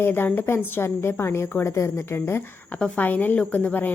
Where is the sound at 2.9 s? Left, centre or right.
Left.